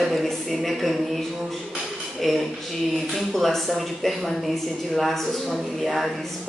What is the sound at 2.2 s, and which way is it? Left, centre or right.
Speech, centre.